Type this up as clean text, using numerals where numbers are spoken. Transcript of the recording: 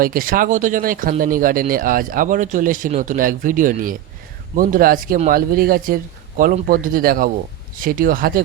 সবাইকে স্বাগত জানাই খানদানি গার্ডেনে। আজ আবারও চলে এসেছি নতুন এক ভিডিও নিয়ে। বন্ধুরা, আজকে মালবেরি গাছের কলম পদ্ধতি দেখাবো, সেটিও হাতে।